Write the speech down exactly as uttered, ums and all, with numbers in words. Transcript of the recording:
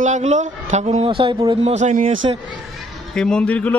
লাগলো, ঠাকুর মশাই পুরোহিত মশাই নিয়ে এসে এই মন্দিরগুলো।